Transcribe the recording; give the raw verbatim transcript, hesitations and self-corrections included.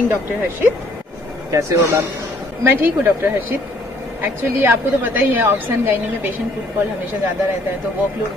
Doctor हर्षित। कैसे हो ma'am? मैं ठीक हूँ डॉक्टर हर्षित। एक्चुअली आपको तो पता ही है, obs and gynae में पेशेंट फुटफॉल हमेशा ज़्यादा रहता है, तो वर्कलोड।